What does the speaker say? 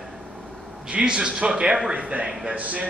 Jesus took everything that sin